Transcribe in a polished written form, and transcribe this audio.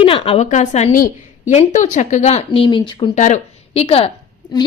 అవకాశాన్ని ఎంతో చక్కగా నియమించుకుంటారు. ఇక.